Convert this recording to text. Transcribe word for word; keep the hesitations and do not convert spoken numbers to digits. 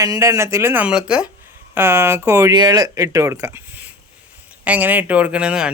രണ്ടെണ്ണത്തിലും നമ്മൾക്ക് കോഴികൾ ഇട്ട് കൊടുക്കാം. എങ്ങനെ ഇട്ട് കൊടുക്കണമെന്ന് കാണിച്ചു.